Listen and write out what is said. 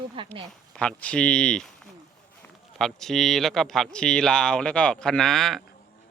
ดูผักเนี่ย ผักชี ผักชีแล้วก็ผักชีลาวแล้วก็คะน้า